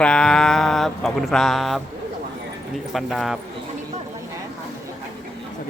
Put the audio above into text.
ครับ ขอบคุณครับ นี่ฟันดาบ